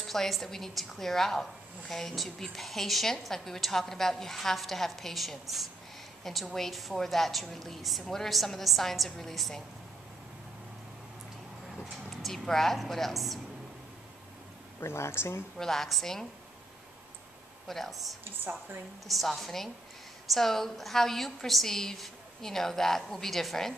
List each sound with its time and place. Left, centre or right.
0.0 s a woman's voice: centre
11.8 s a woman's voice: centre
14.8 s speech: left
15.5 s a woman's voice: centre
17.6 s a woman's voice: centre